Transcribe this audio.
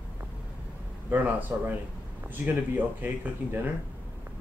Better not start raining. Is she going to be okay cooking dinner?